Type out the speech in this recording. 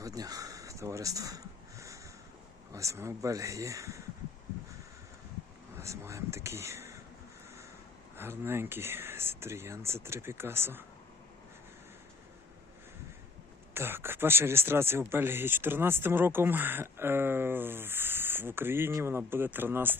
Дня, товариство. Ось ми в Бельгії. Ось маємо такий гарненький Citroën C3 Picasso. Так, перша реєстрація в Бельгії 2014 роком. В Україні вона буде 13.